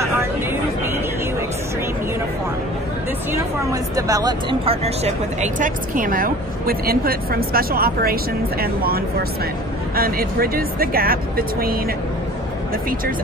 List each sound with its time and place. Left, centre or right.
0.0 s chatter: centre
3.3 s speech: centre; by 11.8 s right